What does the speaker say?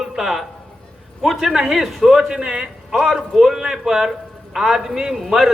बोलता, कुछ नहीं सोचने और बोलने पर आदमी मर।